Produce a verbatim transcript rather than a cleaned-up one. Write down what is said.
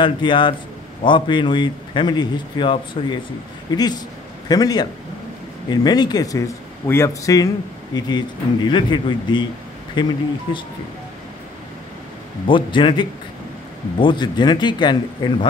Tears, often with family history of psoriasis. It is familial. In many cases, we have seen it is related with the family history. Both genetic, both genetic and environmental.